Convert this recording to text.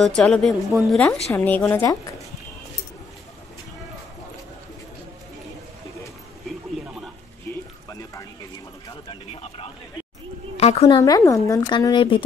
তো চলো বন্ধুরা, সামনে এগোনো যাক। এখন আমরা নন্দনকাননের ভেতর।